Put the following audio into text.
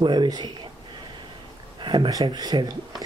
Where is he? And my secretary said,